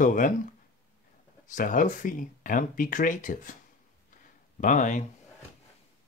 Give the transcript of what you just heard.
Till then, stay healthy and be creative. Bye.